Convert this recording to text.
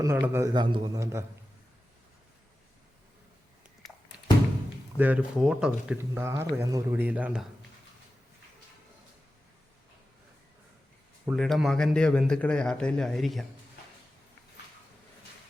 നടന്ന ഇതാന്ന് തോന്നുന്നു കേട്ടോ. ഇതേ ഒരു ഫോട്ടോ ഇട്ടിട്ടുണ്ട്, ആരുടെയാന്ന് ഒരു പിടിയില്ലാണ്ട. പുള്ളിയുടെ മകന്റെയോ ബന്ധുക്കളുടെയോ ആരുടെയും ആയിരിക്കാം.